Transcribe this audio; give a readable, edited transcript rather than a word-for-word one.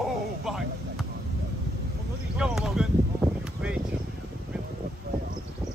Oh, behind. Come on, Logan. Bitch.